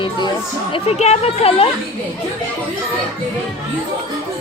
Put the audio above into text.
Diyor. Efe gel bakalım.